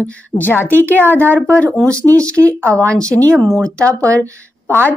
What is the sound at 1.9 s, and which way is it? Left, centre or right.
Speech, right.